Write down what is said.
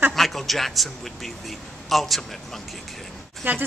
Michael Jackson would be the ultimate Monkey King. Now,